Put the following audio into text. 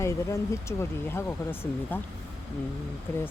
아이들은 휘쭈구리 하고 그렇습니다. 그래서.